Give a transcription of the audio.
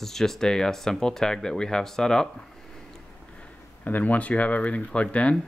This is just a simple tag that we have set up. And then once you have everything plugged in,